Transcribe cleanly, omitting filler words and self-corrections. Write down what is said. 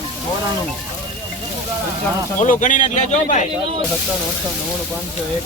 94, 95. ઓલું ગણીને જ લેજો ભાઈ. 97, 98, 99, 501.